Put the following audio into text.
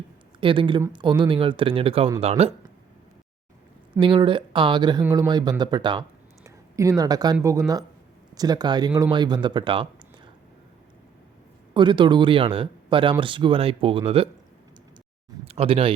ഏതെങ്കിലും ഒന്ന് നിങ്ങൾ തിരഞ്ഞെടുക്കാവുന്നതാണ്. നിങ്ങളുടെ ആഗ്രഹങ്ങളുമായി ബന്ധപ്പെട്ട, ഇനി നടക്കാൻ പോകുന്ന ചില കാര്യങ്ങളുമായി ബന്ധപ്പെട്ട ഒരു തൊടുകുറിയാണ് പരാമർശിക്കുവാനായി പോകുന്നത്. അതിനായി.